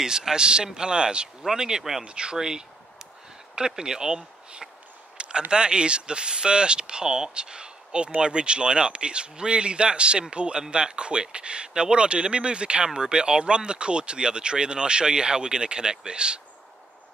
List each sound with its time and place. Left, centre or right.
0.0 s speech: centre
2.0 s speech: right
5.1 s a sound: right
5.5 s speech: right